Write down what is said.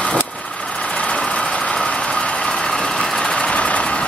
(no speech)